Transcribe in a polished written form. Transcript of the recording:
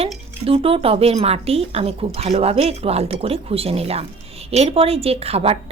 দুটো টবের মাটি আমি খুব ভালোভাবে একটু আলতো করে খুশে নিলাম। এরপরে যে খাবারটা